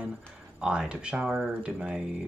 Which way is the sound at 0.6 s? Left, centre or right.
Centre.